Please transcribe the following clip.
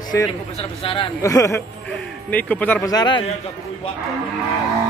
Sir. Nego besar-besaran. Nego besar-besaran.